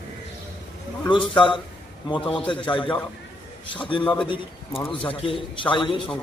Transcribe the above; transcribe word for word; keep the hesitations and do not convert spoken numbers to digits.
মানুষ তার মতামতের জায়গা স্বাধীনভাবে দিক, মানুষ যাকে চাইবে।